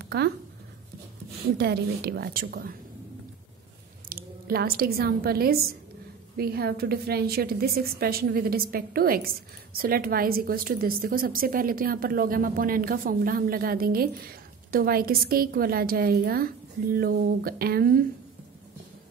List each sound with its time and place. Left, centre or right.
0.0 s a sound: right
1.6 s a woman's voice: right
4.1 s a woman's voice: right